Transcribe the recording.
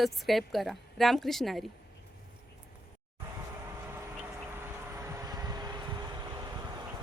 Subscribe करा. रामकृष्ण हरी.